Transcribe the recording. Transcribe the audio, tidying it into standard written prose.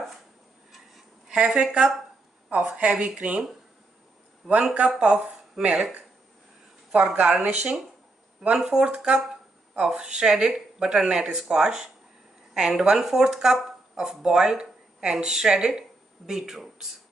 Half a cup of heavy cream, 1 cup of milk. For garnishing, 1/4 cup of shredded butternut squash and 1/4 cup of boiled and shredded beetroots.